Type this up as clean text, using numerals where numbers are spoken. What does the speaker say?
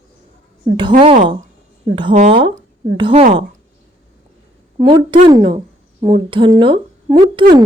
ঢ, ঢ, ঢ। মূর্ধন্য, মূর্ধন্য, মূর্ধন্য।